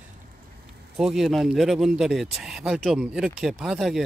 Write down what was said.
고기는 여러분들이 제발 좀 이렇게 바닥에.